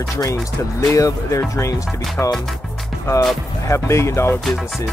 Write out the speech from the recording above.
Dreams, to live their dreams, to become, have million-dollar businesses.